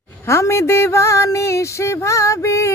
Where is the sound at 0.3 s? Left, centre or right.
Left.